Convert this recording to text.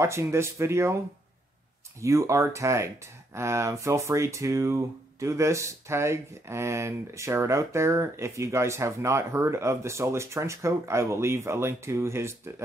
Watching this video, you are tagged. Feel free to do this tag and share it out there. If you guys have not heard of the Solus Trenchcoat, I will leave a link to his